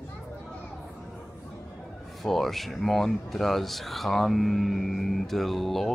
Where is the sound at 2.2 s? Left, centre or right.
Centre.